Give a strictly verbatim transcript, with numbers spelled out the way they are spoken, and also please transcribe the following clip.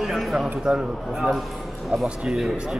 Faire un total pour au final avoir ce qui est, ce qui est.